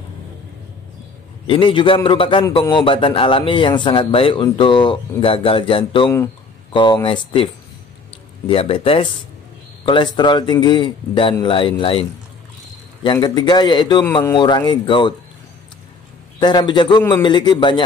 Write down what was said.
Ini juga merupakan pengobatan alami yang sangat baik untuk gagal jantung kongestif, diabetes, kolesterol tinggi, dan lain-lain. Yang ketiga yaitu mengurangi gout. Teh rambut jagung memiliki banyak